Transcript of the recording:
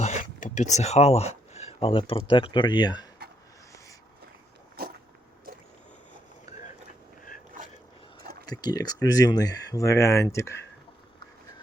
Попідсихала, але протектор є. Такий ексклюзивний варіантик.